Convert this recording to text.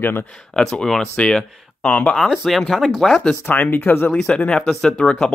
That's what we want to see. But honestly, I'm kind of glad this time because at least I didn't have to sit through a couple